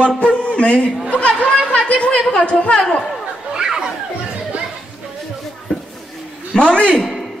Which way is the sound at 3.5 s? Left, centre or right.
Centre.